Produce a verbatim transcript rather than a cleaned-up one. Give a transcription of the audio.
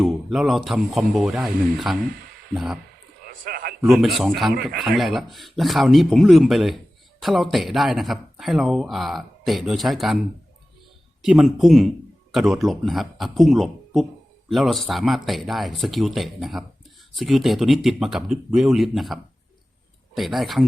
แล้วเราทำ combo ได้หนึ่งครั้งนะครับ รวมเป็นสองครั้งครั้งแรกแล้ว และคราวนี้ผมลืมไปเลย ถ้าเราเตะได้นะครับ ให้เราอ่าเตะโดยใช้การ ที่มันพุ่งกระโดดหลบนะครับอ่ะพุ่งหลบปุ๊บแล้วเราสามารถเตะได้ skill เตะนะครับ skill เตะตัวนี้ติดมากับ Duelist นะครับ เตะได้ครั้ง